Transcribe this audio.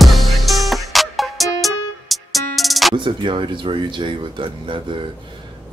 What's up, y'all? It is Royal J with another